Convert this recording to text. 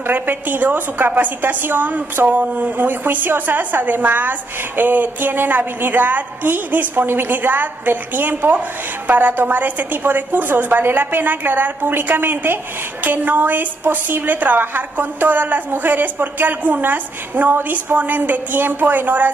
Repetido su capacitación, son muy juiciosas, además tienen habilidad y disponibilidad del tiempo para tomar este tipo de cursos. Vale la pena aclarar públicamente que no es posible trabajar con todas las mujeres porque algunas no disponen de tiempo en horas.